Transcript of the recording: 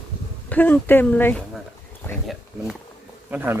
ผึ้งเต็มเลย อย่างเงี้ยมันหัน